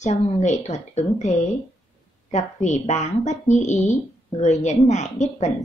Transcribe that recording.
Trong nghệ thuật ứng thế, gặp hủy báng bất như ý, người nhẫn nại biết vận.